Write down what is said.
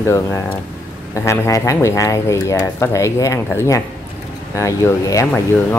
Đường 22 tháng 12 thì có thể ghé ăn thử nha. Vừa rẻ mà vừa ngon.